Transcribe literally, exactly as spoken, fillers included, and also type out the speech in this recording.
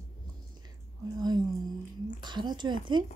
아유, 갈아줘야 돼?